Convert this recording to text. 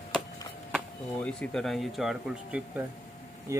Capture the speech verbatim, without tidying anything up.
तो इसी तरह ये चारकोल स्ट्रिप है। ये।